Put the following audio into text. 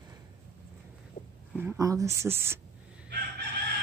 All this is.